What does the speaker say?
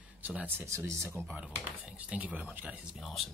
So that's it. So this is the second part of all the things. Thank you very much, guys. It's been awesome.